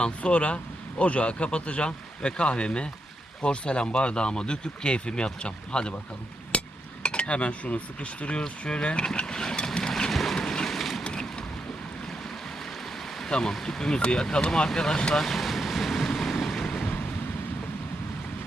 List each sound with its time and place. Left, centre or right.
0.2 s speech: left
6.5 s a sound: left
7.0 s speech: left
9.2 s vehicle: left
10.1 s vehicle: centre
10.3 s vehicle: left
10.7 s vehicle: centre
11.0 s boat: left
13.3 s speech: left
15.2 s vehicle: centre
16.6 s vehicle: centre